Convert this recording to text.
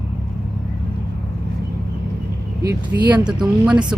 ಈ ಟ್ರೀ ಅಂತೂ ತುಂಬಾ.